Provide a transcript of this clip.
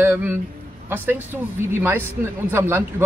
Was denkst du, wie die meisten in unserem Land über